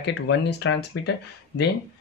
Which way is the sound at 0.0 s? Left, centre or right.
Left.